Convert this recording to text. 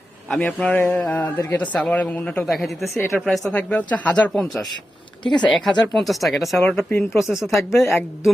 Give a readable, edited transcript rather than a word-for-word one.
আমি আপনাদেরকে এটা সালোয়ার এবং অন্যটাও দেখা দিতেছি। এটার প্রাইসটা থাকবে হচ্ছে 1050, ঠিক আছে, 1050 টাকা। এটা সালোয়ারটা প্রিন্ট প্রসেসে থাকবে, একদম।